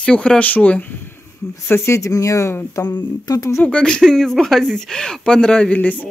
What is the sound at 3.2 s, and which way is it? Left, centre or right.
Speech, left.